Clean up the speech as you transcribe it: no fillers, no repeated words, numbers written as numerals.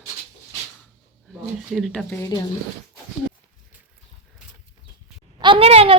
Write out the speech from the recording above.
ഇരുട്ടാ, പേടിയാണ്. അങ്ങനെ ഞങ്ങൾ.